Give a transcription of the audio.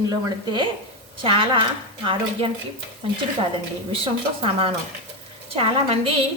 వండితే చాలా ఆరోగ్యానికి మంచిది కాదండి, విషంతో సమానం. చాలామంది.